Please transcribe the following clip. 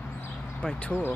By Tor.